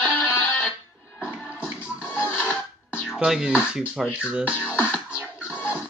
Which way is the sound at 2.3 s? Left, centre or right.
Left.